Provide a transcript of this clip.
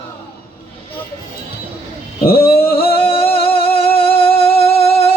ও।